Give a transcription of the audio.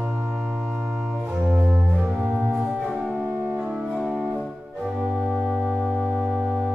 (no speech)